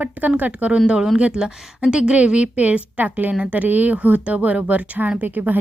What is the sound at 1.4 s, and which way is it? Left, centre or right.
A woman's voice, centre.